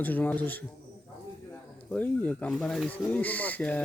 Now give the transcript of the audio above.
মাছ ওই কাম বানাই দিছে।